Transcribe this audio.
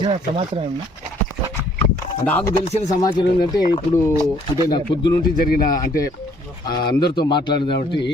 సమాచారం ఏమన్నా? నాకు తెలిసిన సమాచారం ఏంటంటే ఇప్పుడు అంటే నాకు పొద్దు నుండి జరిగిన అంటే అందరితో మాట్లాడింది కాబట్టి.